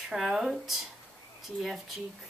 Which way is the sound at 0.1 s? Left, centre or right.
Centre.